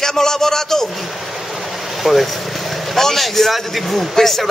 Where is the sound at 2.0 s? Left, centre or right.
Centre.